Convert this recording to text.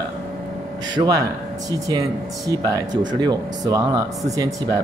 107796，死亡了4700。